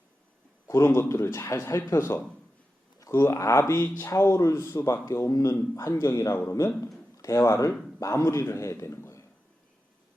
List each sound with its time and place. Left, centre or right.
0.7 s a man's voice: left